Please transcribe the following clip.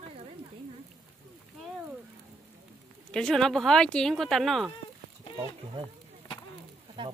Cov ntsuag no puas ho ci kuj tau noj.